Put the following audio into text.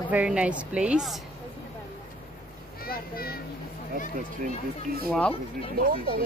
Very nice place. Wow.